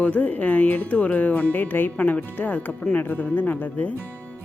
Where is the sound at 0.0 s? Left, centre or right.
Left.